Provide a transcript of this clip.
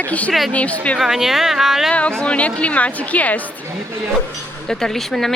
Taki średni w śpiewanie, ale ogólnie klimacik jest. Dotarliśmy na